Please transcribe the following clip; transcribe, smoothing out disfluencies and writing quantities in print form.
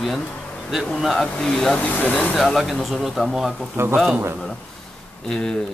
Bien, de una actividad diferente a la que nosotros estamos acostumbrados, ¿verdad?